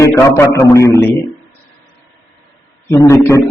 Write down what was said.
காப்பாற்ற முடியவில்லையே என்று.